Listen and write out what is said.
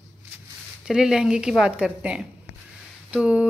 चलिए लहंगे की बात करते हैं। तो।